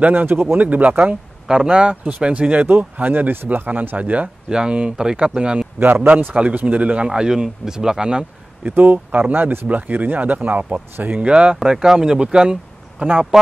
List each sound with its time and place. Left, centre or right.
0.0 s speech: right
0.7 s speech: right
2.6 s speech: right
4.5 s speech: centre
5.8 s a man's voice: right
6.3 s speech: right
7.1 s speech: centre
8.6 s speech: right
9.7 s speech: right
13.0 s speech: right